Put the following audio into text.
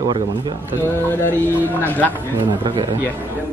Warga mana sih? Dari Nagrak. Ya, Nagrak ya. Iya.